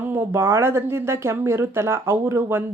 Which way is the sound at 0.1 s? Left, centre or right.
Right.